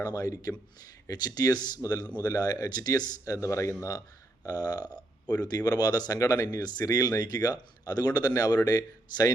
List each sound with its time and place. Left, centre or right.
0.0 s speech: left
4.4 s speech: left